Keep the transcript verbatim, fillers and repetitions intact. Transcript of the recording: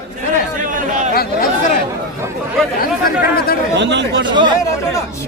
ಒಂದೊಂದು.